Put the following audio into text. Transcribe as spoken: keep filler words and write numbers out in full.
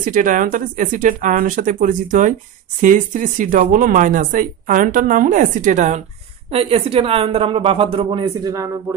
Acetate ion, তাহলে acetate আয়নের সাথে পরিচিত হয় C H three C double O minus. এই আয়নটার নাম হলো অ্যাসিটেট আয়ন। এই অ্যাসিটেট আয়ন দ্বারা আমরা বাফার দ্রবণে অ্যাসিটেট আয়ন।